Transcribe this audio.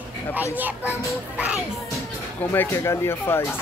Galinha como faz? Como é que a galinha faz?